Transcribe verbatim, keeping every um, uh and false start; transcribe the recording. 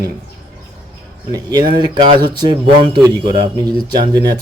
মানে এনাদের কাজ হচ্ছে বন তৈরি করা। আপনি যদি চান যে।